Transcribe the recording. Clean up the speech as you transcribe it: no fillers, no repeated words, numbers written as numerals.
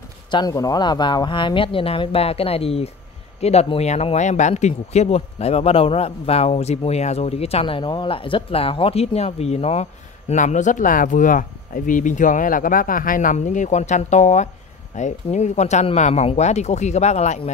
Chăn của nó là vào 2m x 2m3. Cái này thì cái đợt mùa hè năm ngoái em bán kinh khủng khiếp luôn. Đấy, và bắt đầu nó vào dịp mùa hè rồi thì cái chăn này nó lại rất là hot hit nhá, vì nó nằm nó rất là vừa. Đấy, vì bình thường ấy là các bác hay nằm những cái con chăn to ấy. Đấy, những cái con chăn mà mỏng quá thì có khi các bác lạnh mà.